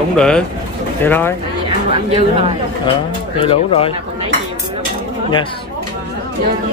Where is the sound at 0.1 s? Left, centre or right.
Centre.